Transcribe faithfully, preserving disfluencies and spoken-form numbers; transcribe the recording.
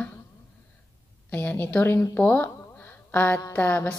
Ayan, ito rin po. At uh, basta